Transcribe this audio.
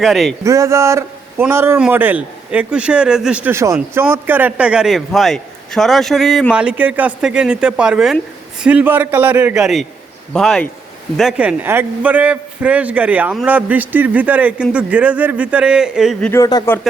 গাড়ি, 2015-র model, 21-এ registration, চমৎকার একটা গাড়ি ভাই। সরাসরি মালিকের কাছ থেকে নিতে পারবেন। সিলভার কালারের গাড়ি ভাই, দেখেন একবারে ফ্রেশ গাড়ি। আমরা বৃষ্টির ভিতরে কিন্তু গ্যারেজের ভিতরে এই ভিডিওটা করতে।